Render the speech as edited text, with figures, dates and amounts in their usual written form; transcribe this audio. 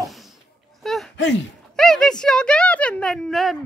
Hey! Hey, this your garden then,